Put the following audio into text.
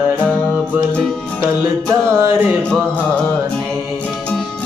बले कल तारे बहाने।